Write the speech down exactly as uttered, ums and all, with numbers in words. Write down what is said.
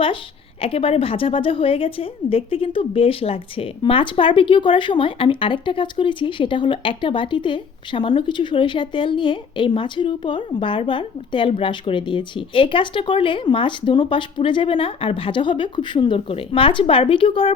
পাশ একেবারে ভাজা ভাজা হয়ে গেছে, দেখতে কিন্তু বেশ লাগছে। মাছ বারবিকিউ করার সময় আমি আরেকটা কাজ করেছি, সেটা হলো একটা বাটিতে সামান্য কিছু সরিষার তেল নিয়ে এই মাছের উপর বারবার তেল ব্রাশ করে দিয়েছি। এই কাজটা করলে মাছ দোনো পাশ পুড়ে যাবে না আর ভাজা হবে খুব সুন্দর করে। মাছ বারবিকিউ করার।